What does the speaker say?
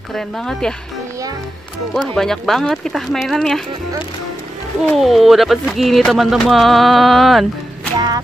Keren banget ya. Iya. Wah, banyak banget kita mainannya. Dapat segini teman-teman. Ya.